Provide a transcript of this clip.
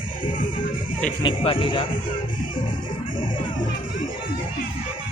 Picnic পার্টিরা।